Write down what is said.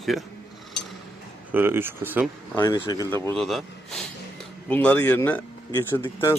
Ki şöyle üç kısım. Aynı şekilde burada da. Bunları yerine geçirdikten